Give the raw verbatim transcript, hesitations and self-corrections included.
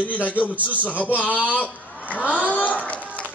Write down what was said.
力来给我们支持，好不好？好。